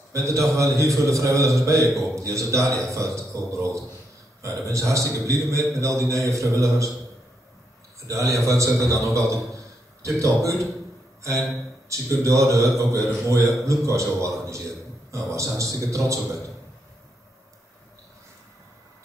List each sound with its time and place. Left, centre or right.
0.1 s a man's voice: right
8.1 s a man's voice: right
11.9 s a man's voice: right